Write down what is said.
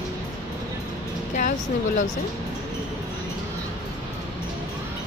क्या उसने बोला उसे?